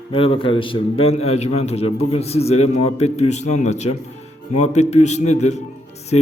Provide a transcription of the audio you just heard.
Merhaba kardeşlerim, ben Ercüment Hoca. Bugün sizlere muhabbet büyüsünü anlatacağım. Muhabbet büyüsü nedir?